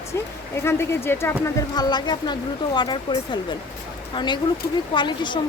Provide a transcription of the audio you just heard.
এখান থেকে যেটা আপনাদের ভাল লাগে আপনারা দ্রুত অর্ডার করে ফেলবেন, কারণ এগুলো খুবই কোয়ালিটি।